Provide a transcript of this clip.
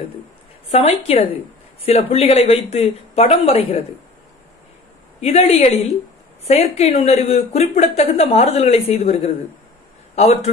சமைக்கிறது, சில புள்ளிகளை வைத்து படம் வரைகிறது. இதழியலில் செயற்கை நுண்ணறிவு குறிப்பிடத்தகுந்த மாறுதல்களை செய்து வருகிறது. அவற்றுள்